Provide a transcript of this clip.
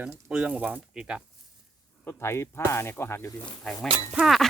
นะเปลืองเปล่าๆเกะกะ รถไถผ้าเนี่ยก็หักอยู่ดีไถแม่ง ผ้า